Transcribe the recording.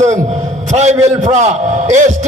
ट्राइबेलफ्रा।